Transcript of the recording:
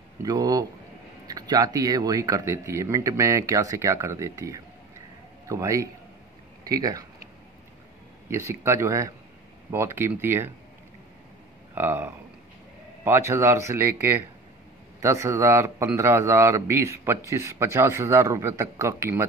जो चाहती है वही कर देती है, मिनट में क्या से क्या कर देती है। तो भाई ठीक है, ये सिक्का जो है बहुत कीमती है। 5,000 से लेके 10,000, 15,000, 20, 25, 50,000 रुपये तक का कीमत।